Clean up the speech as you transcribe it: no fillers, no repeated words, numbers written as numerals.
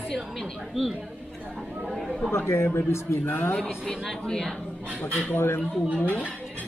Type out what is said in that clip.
Filmin ya. Itu pakai baby spinach, Baby spinach ya. Pakai kol yang ungu.